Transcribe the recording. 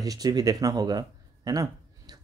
History भी देखना होगा, है ना।